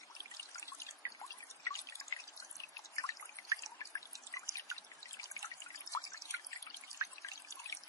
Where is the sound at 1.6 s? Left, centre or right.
Left.